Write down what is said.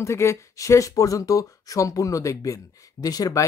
থেকে শেষ পর্যন্ত সম্পূর্ণ দেখবেন। দেশের বাইরে।